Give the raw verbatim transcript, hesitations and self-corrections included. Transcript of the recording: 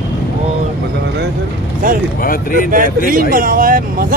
और मज़ा आ रहा है सर? सर बेहतरीन बेहतरीन बना हुआ है, मज़ा।